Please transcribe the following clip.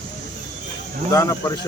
ವಿಧಾನ ಪರಿಷತ್.